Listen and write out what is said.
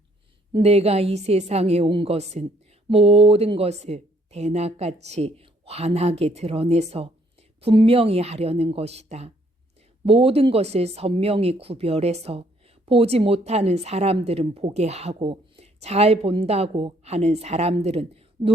내가 이 세상에 온 것은 모든 것을 대낮같이 환하게 드러내서 분명히 하려는 것이다. 모든 것을 선명히 구별해서 보지 못하는 사람들은 보게 하고 잘 본다고 하는 사람들은